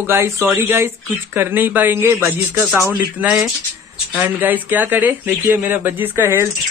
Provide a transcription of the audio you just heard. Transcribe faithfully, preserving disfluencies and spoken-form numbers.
Guys sorry guys, कुछ कर नहीं पाएंगे, बजीज का साउंड इतना है। एंड गाइस क्या करे, देखिए मेरा बजीज का हेल्थ।